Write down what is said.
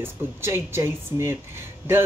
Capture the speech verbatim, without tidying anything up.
But J J Smith does.